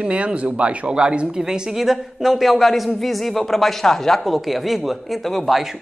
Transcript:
Menos, eu baixo o algarismo que vem em seguida, não tem algarismo visível para baixar, já coloquei a vírgula, então eu baixo